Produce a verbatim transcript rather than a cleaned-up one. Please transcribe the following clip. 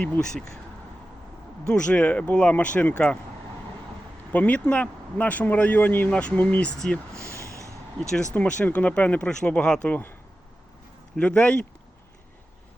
Бусик. Дуже була машинка помітна в нашому районі і в нашому місті. І через ту машинку, напевне, пройшло багато людей.